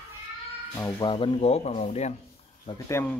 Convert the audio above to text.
Màu và vân gỗ và màu đen. Và cái tem.